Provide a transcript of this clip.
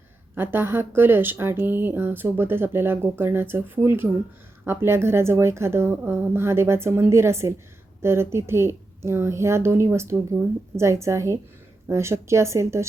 आता हा कलश आणि सोबतच आपल्याला गोकर्णाचं फूल घेऊन आपल्या घराजवळ एखादं महादेवाचं मंदिर असेल तर तिथे ह्या दोन्ही वस्तू घेऊन जायचं आहे. शक्य असेल तर.